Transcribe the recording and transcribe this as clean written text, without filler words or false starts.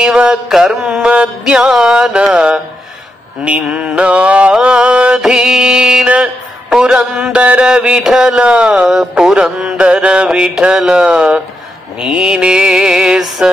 ಕರ್ಮ ಜ್ಞಾನ ನಿನ್ನಾಧೀನ ಪುರಂದರ ವಿಠಲ ಪುರಂದರ ವಿಠಲ ನೀನೇ.